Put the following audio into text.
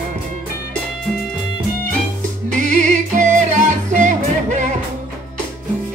Mi corazón.